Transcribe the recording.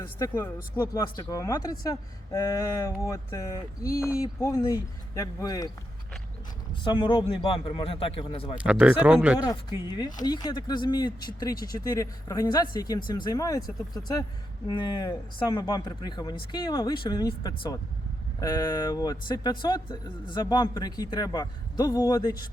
Склопластикова матриця, от, і повний, якби, саморобний бампер, можна так його назвати. А де їх Це роблять? контора в Києві. Їх, я так розумію, чи три, чи чотири організації, яким цим займаються. Тобто це саме бампер приїхав мені з Києва, вийшов він мені в 500. Вот. Це 500 за бампер, який треба доводити,